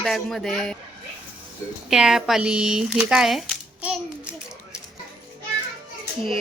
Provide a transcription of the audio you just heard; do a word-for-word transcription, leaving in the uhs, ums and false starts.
Bag मध्ये cap आली. ही काय आहे? हे.